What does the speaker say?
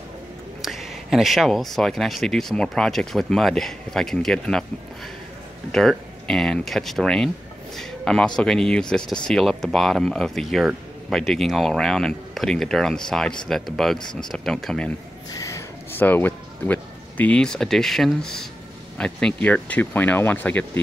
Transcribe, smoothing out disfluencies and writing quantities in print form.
And a shovel, so I can actually do some more projects with mud if I can get enough dirt and catch the rain. I'm also going to use this to seal up the bottom of the yurt by digging all around and putting the dirt on the side so that the bugs and stuff don't come in. So with these additions, I think Yurt 2.0, once I get